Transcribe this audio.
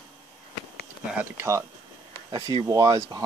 And I had to cut a few wires behind.